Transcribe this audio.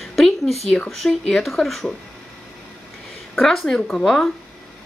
Принт не съехавший, и это хорошо. Красные рукава.